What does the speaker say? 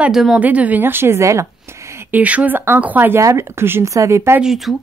M'a demandé de venir chez elle. Et chose incroyable que je ne savais pas du tout.